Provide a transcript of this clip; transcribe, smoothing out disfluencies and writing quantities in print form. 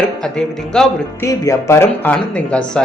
అదేవిధంగా వృత్తి వ్యాపారం ఆనందంగా.